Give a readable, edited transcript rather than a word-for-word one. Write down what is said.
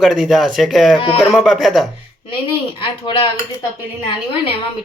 કરી દીધા હશે કે કુકરમાં બાફ્યા હતા? નહીં, આ થોડા આવી રીતે તપેલી નાની હોય ને એમાં.